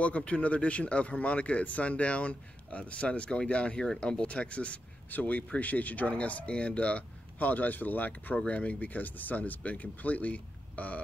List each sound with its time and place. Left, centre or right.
0.0 s speech: left